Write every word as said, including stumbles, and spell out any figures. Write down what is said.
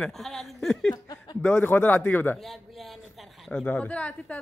دودي خاطر عتيقه بده. Güle güle. Hadi hadi. خاطر عتیق.